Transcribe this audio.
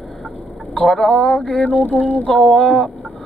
唐揚げの動画は。